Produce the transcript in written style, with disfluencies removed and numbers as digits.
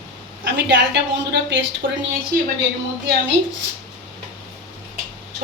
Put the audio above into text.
আমি ডালটা বন্ধুরা পেস্ট করে নিয়েছি। এবার এর মধ্যে আমি